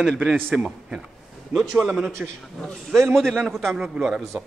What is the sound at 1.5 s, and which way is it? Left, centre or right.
Speech, centre.